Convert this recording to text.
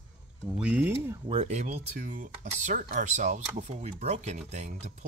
We were able to assert ourselves before we broke anything to pull.